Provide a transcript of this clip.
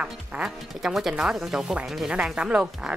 Đó, thì trong quá trình đó thì con chuột của bạn thì nó đang tắm luôn. Đó.